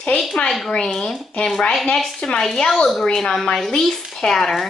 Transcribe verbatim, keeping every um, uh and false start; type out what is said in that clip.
Take my green and right next to my yellow green on my leaf pattern,